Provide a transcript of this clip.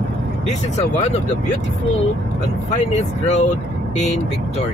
This is one of the beautiful and finest road in Victoria.